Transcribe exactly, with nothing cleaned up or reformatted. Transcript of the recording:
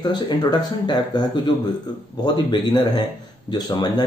तरह से introduction type का है कि जो बहुत ही बिगिनर हैं, जो समझना।